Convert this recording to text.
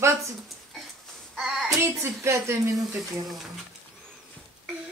20, 35 минута первого.